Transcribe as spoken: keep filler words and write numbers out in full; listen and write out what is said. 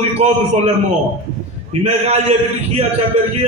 Δικό τους το λαιμό. Η μεγάλη επιτυχία της απεργίας.